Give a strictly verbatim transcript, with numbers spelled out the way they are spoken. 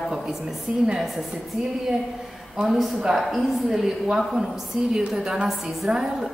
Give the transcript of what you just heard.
Iz Mesine, sa Sicilije. Oni su ga izlili u Akonu u Siriju, to je danas Izrael.